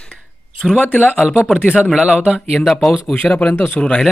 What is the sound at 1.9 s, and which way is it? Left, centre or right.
Speech, centre.